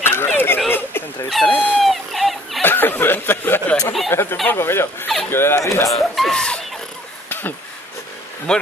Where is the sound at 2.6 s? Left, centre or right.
Left.